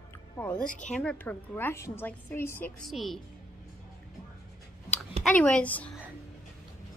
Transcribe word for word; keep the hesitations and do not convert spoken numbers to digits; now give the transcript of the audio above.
Whoa, this camera progression's like three sixty. Anyways.